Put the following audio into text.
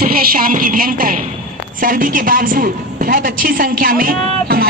सुबह शाम की भयंकर सर्दी के बावजूद बहुत अच्छी संख्या में हमारे।